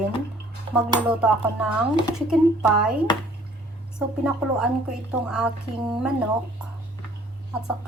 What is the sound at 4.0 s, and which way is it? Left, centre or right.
A woman's voice, centre.